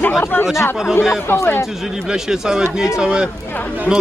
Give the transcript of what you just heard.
A ci panowie powstańcy żyli w lesie całe dnie i całe noce.